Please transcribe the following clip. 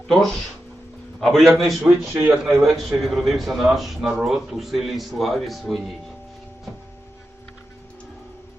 Тож, аби якнайшвидше, якнайлегше відродився наш народ у силі й славі своїй.